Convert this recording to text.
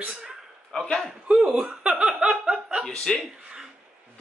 Okay. Who? You see?